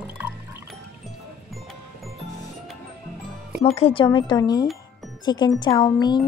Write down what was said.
Mo khe Zomato ni chicken chowmein.